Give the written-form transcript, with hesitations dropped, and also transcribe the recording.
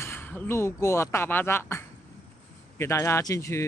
路过大巴扎，给大家进去。